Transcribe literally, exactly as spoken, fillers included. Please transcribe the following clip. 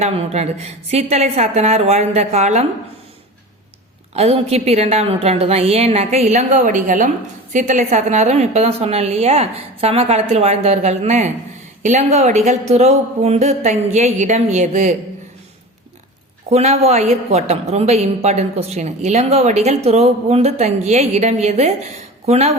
நூற்றாண்டு. சீத்தலை சாத்தனார் வாழ்ந்த காலம் அதுவும் கிபி இரண்டாம் நூற்றாண்டு தான். ஏன்னாக்க இளங்கோவடிகளும் சீத்தலை சாத்தனாரும் இப்போ தான் சொன்னோம் இல்லையா, சமகாலத்தில் வாழ்ந்தவர்கள்னு. இளங்கோவடிகள் துறவு பூண்டு தங்கிய இடம் எது? குணவாயிற் கோட்டம். ரொம்ப இம்பார்ட்டன்ட் கொஸ்டின். இளங்கோவடிகள் துறவு பூண்டு தங்கிய இடம் எது? குண.